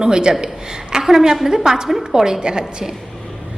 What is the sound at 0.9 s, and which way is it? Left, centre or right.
A woman's voice, centre.